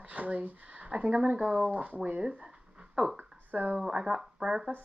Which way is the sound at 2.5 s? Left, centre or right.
Right.